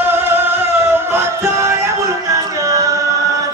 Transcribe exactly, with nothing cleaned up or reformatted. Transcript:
Mbootaay amul ŋaaŋaay.